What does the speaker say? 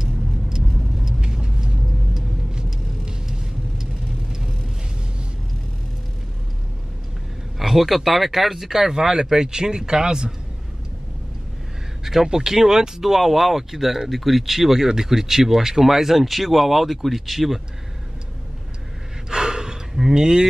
A rua que eu tava é Carlos de Carvalho, é pertinho de casa. Acho que é um pouquinho antes do Auau aqui de Curitiba, eu acho que é o mais antigo Auau de Curitiba. Meu.